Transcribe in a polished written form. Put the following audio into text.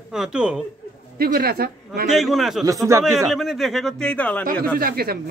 त्यो हो, त्यो गरिरहेछ, त्यही गुनासो छ। तपाईँहरूले पनि देखेको त्यही त होला नि। सुझाव के छ?